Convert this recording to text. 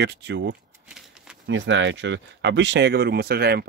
Вертю. Не знаю, что. Обычно я говорю, мы сажаем.